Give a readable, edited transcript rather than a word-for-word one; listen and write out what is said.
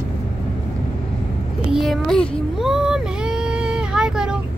ये मेरी मॉम है, हाय करो।